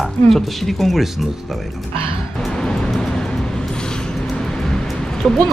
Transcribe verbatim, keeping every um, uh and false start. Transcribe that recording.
うん。ちょっとシリコングリス塗ってた方がいいかも。 저건.